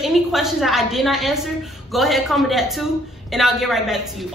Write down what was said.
Any questions that I did not answer, go ahead and comment that too, and I'll get right back to you.